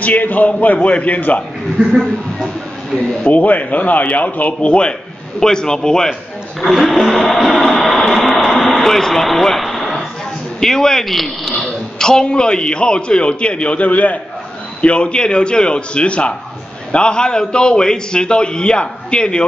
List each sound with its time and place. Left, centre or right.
0.0 s a man's voice: left
2.0 s speech: centre
3.3 s a man's voice: left; by 6.1 s centre
6.6 s speech: centre
8.0 s a sound: centre
10.6 s a man's voice: centre
12.0 s a man's voice: centre